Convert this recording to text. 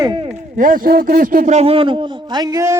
యేసుక్రీస్తు ప్రభువును అంగీ.